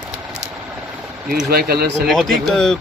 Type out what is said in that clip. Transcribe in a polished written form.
पीयूष भाई colour select बहुत ही।